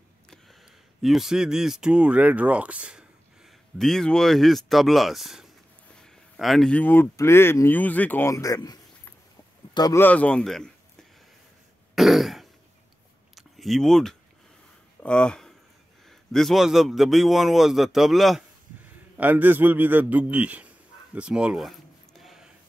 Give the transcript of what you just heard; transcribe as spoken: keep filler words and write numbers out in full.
You see these two red rocks. These were his tablas, and he would play music on them, tablas on them. He would, uh, this was the, the big one was the tabla, and this will be the duggi, the small one.